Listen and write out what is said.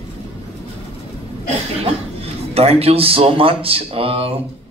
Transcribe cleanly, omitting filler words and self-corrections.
Thank you so much.